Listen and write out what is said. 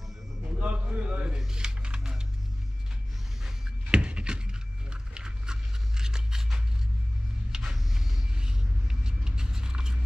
Onlar duruyor dayı.